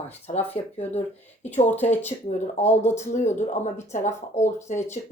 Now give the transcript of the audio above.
Karşı taraf yapıyordur. Hiç ortaya çıkmıyordur, aldatılıyordur ama bir taraf ortaya çıkmıyor.